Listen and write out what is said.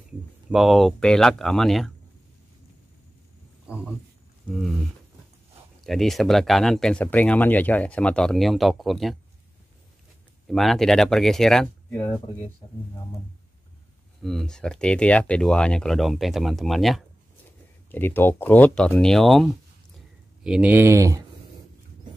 Bau pelak aman ya? Aman. Jadi sebelah kanan pen spring aman ya coy, sama tornium tokrutnya. Gimana, tidak ada pergeseran? Tidak ada pergeseran, aman. Seperti itu ya P2 nya kalau dompeng teman-teman ya. Jadi tokrut, tornium, ini.